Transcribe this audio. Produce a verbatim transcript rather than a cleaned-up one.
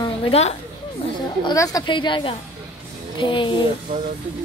We got. Oh, that's the page I got. Page.